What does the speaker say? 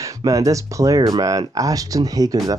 Man, this player, man, Ashton Hagans.